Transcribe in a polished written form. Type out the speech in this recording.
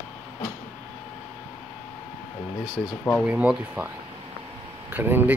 And this is what we modify. Clean.